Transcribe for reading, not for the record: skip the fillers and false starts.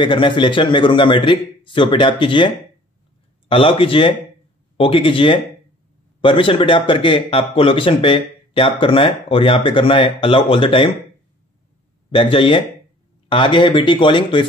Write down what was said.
करना है सिलेक्शन, मैं करूंगा मैट्रिक। सेव पे टैप कीजिए, अलाउ कीजिए, ओके कीजिए। परमिशन पे टैप करके आपको लोकेशन पे टैप करना है और यहाँ पे करना है allow all the time. Back जाइए। आगे है बीटी कॉलिंग, तो इस